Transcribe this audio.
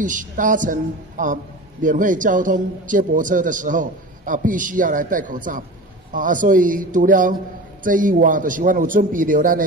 搭乘免费交通接驳车的时候必须要来戴口罩。所以除了这以外，就是阮有准备著咱的。